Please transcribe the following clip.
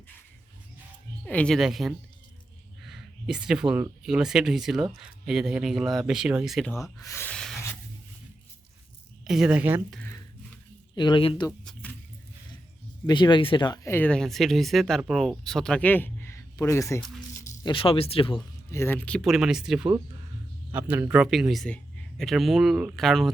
এই যে দেখেন স্ত্রী ফুল, এগুলো সেট হয়েছিল। এই যে দেখেন এগুলো বেশিরভাগই সেট হওয়া। এই যে দেখেন এগুলো কিন্তু বেশিরভাগই সেট হওয়া। এই যে দেখেন সেট হয়েছে, তারপরও ছত্রাকে পড়ে গেছে। এর সব স্ত্রী ফুল। এই যে দেখেন কী পরিমাণ স্ত্রী ফুল আপনার ড্রপিং হয়েছে। এটার মূল কারণ।